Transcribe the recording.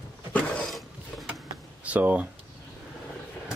So.